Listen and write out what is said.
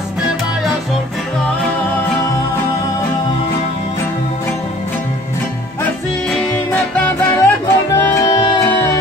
Me vayas a olvidar. Así me tardaré en volver.